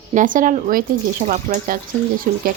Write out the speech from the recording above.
Natural ওয়েতে যেসব আপুরা চাচ্ছেন যে চুলকে।